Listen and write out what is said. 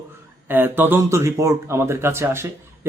তদন্ত রিপোর্ট আমাদের কাছে আসে।